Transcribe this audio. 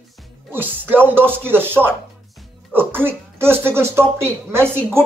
Lewandowski the shot. A quick Ter Stegen stopped it. Messi good.